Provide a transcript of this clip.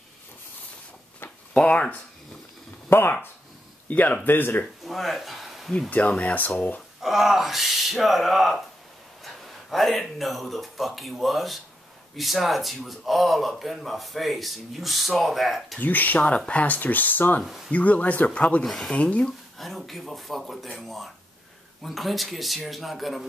Barnes! Barnes! You got a visitor. What? You dumb asshole. Ah, oh, shut up. I didn't know who the fuck he was. Besides, he was all up in my face, and you saw that. You shot a pastor's son. You realize they're probably gonna hang you? I don't give a fuck what they want. When Clinch gets here, it's not gonna